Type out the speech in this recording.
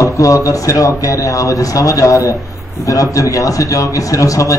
आपको अगर सिर्फ आप कह रहे हैं हाँ मुझे समझ आ रहा है, तो फिर आप जब यहाँ से जाओगे सिर्फ समझ।